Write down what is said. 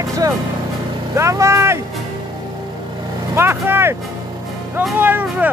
Экшен! Давай! Махай! Давай уже!